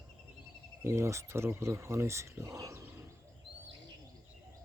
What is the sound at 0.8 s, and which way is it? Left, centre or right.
Speech, right.